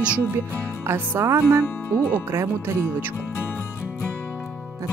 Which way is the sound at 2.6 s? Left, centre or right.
Right.